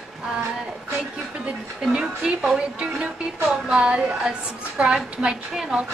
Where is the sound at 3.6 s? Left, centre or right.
Right.